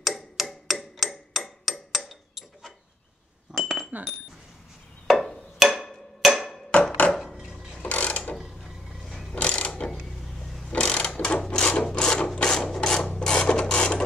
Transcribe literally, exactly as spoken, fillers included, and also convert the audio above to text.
Nei.